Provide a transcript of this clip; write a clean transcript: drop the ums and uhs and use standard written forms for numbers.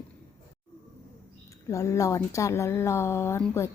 ร้อนๆจ้ะร้อนๆก๋วย